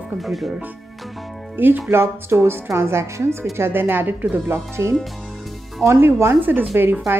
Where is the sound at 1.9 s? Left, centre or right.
Right.